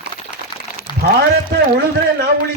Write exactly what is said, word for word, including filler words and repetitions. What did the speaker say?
ಭಾರತ ಉಳಿದ್ರೆ ನಾವು.